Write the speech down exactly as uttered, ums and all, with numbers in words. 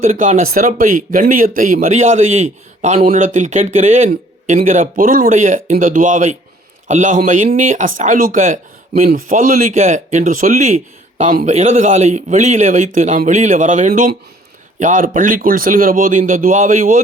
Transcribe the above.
த்திற்கான சிறப்பை, கண்ணியத்தை, மரியாதையை நான் உன்னிடத்தில் கேட்கிறேன் என்கிற பொருளுடைய இந்த துவாவை அல்லாஹும்ம இன்னி அஸ்அலுக மின் ஃபலுலிக என்று சொல்லி நாம் இடது காலை வெளியிலே வைத்து நாம் வெளியிலே வர வேண்டும். யார் பள்ளிக்குள் செல்கிற போது இந்த துவாவை ஓதி.